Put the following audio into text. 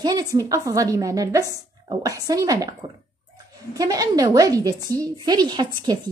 كانت من أفضل ما نلبس أو أحسن ما نأكل. كما أن والدتي فرحت كثيرا.